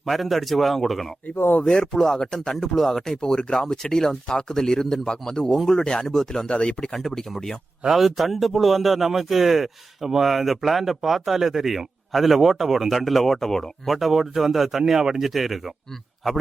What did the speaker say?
மருந்து அடிச்சு தான் கொடுக்கணும். இப்போ வேர்ப்புழு ஆகட்டும் தண்டு புழு ஆகட்டும், இப்போ ஒரு கிராம்பு செடியில வந்து தாக்குதல் இருந்துன்னு பார்க்கும்போது உங்களுடைய அனுபவத்துல வந்து அதை எப்படி கண்டுபிடிக்க முடியும்? அதாவது தண்டு புழு வந்து நமக்கு இந்த பிளான்ட்டை பார்த்தாலே தெரியும். அதுல ஓட்டை போடும், தண்டுல ஓட்டை போடும். ஓட்டை போட்டுட்டு வந்து அது தண்ணியா வடிஞ்சிட்டே இருக்கும். அப்படி.